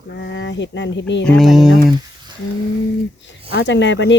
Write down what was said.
มาเฮ็ดนั่นเฮ็ดนี่นะบัดนี้เนาะ แม่น เอาจังใดบัดนี้